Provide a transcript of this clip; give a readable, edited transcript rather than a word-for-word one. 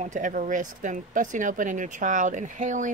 Want to ever risk them busting open and your child inhaling.